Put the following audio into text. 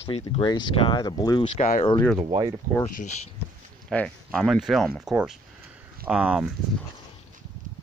Feet, the gray sky, the blue sky earlier, the white, of course. Just, hey, I'm in film, of course.